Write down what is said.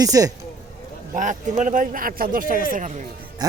দিছে? বাড়তি মানে ভাই 8টা 10টা গাছের কাটবে। হ্যাঁ?